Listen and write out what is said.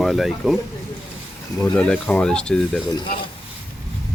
আলাইকুম। ভুল হলে ক্ষমা দৃষ্টিতে দেখুন।